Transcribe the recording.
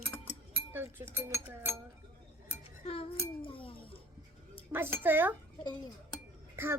또 주니까요. 맛있어요? 다.